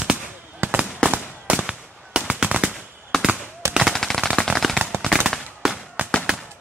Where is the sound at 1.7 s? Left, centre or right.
Right.